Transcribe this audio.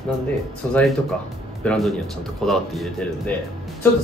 なんで素材とかブランドにはちゃんとこだわって入れてるんで、ちょっと。